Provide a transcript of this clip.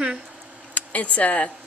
It's a